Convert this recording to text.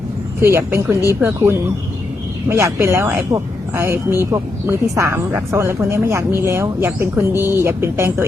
คืออยากเป็นคนดีเพื่อคุณ ไม่อยากเป็นแล้วไอ้พวกไอ้มีพวกมือที่สามรักซ้อนอะไรพวกนี้ไม่อยากมีแล้ว อยากเป็นคนดี อยากเปลี่ยนแปลงตัว